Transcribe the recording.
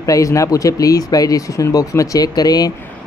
Price ना पूछे please, price description box में चेक करें।